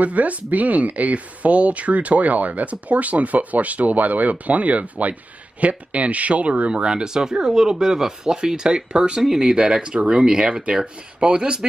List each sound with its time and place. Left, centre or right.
0.0 s speech: right
6.7 s speech: right